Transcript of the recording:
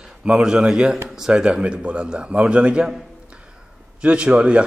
Ma'murjon aka Saidahmedov bo'ladilar. Ma'murjon aka, juda chiroyli.